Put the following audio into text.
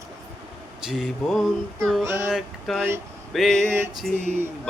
জীবন তো একটাই পেয়েছি।